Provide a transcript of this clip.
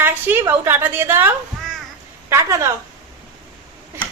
আসি বাবু, টাটা দিয়ে দাও, টাটা দাও।